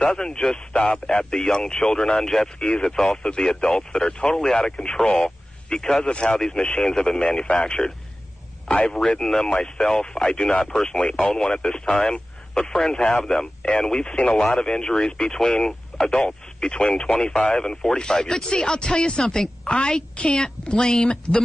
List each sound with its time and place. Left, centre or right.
0.2 s speech: centre
2.2 s speech: centre
2.6 s speech: left
6.0 s speech: left
8.7 s speech: centre